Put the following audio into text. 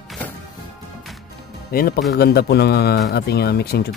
Ayan, napakaganda po ng ating mixing tube.